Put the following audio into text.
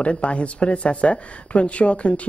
By his predecessor to ensure continued.